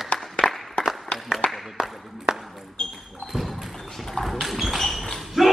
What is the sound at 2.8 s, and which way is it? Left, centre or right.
Basketball bounce, left.